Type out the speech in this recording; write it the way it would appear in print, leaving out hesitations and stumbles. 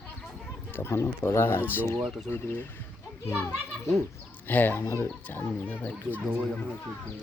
তখনও করা আছে। হ্যাঁ, আমার চার্জ নেই দাদা, একটু। দেবো যখন।